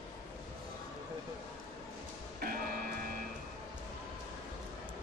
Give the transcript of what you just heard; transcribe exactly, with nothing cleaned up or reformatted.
(no speech)